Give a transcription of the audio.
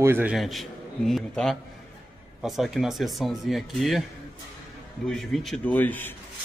Coisa, gente, tá? Passar aqui na seçãozinha aqui dos 22.